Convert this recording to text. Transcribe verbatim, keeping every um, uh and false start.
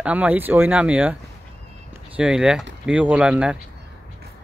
Ama hiç oynamıyor. Şöyle büyük olanlar.